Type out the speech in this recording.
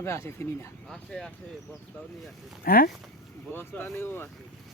আসে চিনি না। আসে আসে, বস্তাও নিয়ে আসে। হ্যাঁ, বস্তা নিয়েও আসে।